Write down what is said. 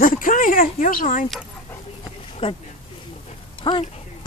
Come here. You're fine. Good. Come on.